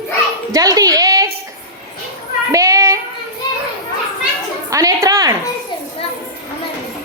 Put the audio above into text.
જલ્દી, એક, બે અને ત્રણ.